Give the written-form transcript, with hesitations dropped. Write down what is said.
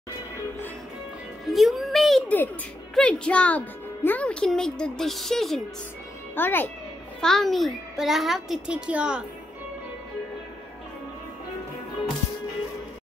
You made it! Great job! Now we can make the decisions. Alright, follow me, but I have to take you off.